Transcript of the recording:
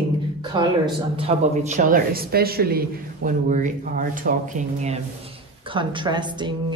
Colors on top of each other, especially when we are talking contrasting.